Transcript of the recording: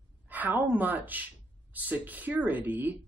How much security